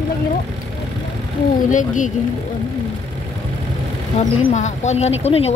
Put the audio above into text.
Lagi ro. Oo, lagi gihiluan. Sabi ma, kuan gani kuno niya.